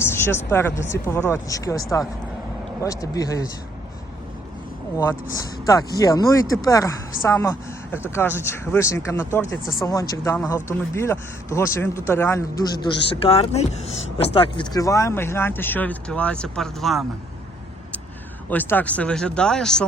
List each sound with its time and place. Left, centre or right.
0.0 s speech: centre
4.9 s speech: centre
12.8 s speech: left; by 17.1 s centre
18.5 s speech: centre